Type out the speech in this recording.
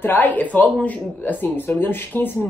Foi logo, assim, se não me engano, uns 15 minutos.